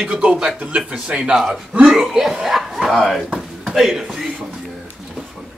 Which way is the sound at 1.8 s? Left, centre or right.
Centre.